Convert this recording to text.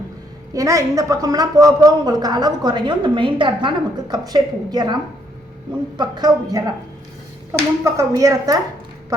ஏன்னா இந்த பக்கம்லாம் போக போக உங்களுக்கு அளவு குறையும். இந்த மெயின் டாட் தான் நமக்கு கப் ஷேப் உயரம், முன்பக்க உயரம். இப்போ முன்பக்க உயரத்தை